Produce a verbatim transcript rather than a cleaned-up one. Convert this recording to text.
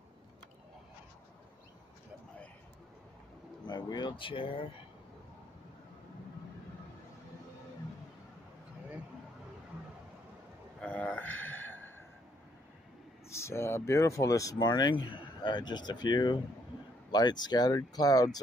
Got my, my wheelchair. Okay. Uh, it's uh, beautiful this morning. Uh, just a few light scattered clouds.